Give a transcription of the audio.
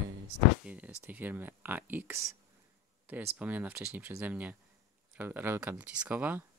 Z tej firmy AX. To jest wspomniana wcześniej przeze mnie rolka dociskowa.